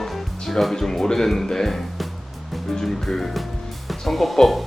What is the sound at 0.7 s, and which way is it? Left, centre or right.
Speech, centre.